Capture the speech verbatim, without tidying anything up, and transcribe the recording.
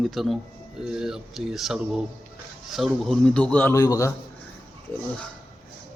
मित्रांनो, ए, आपले साडूभाऊ साडूभाऊ मी दोघं आलो आहे बघा. तर.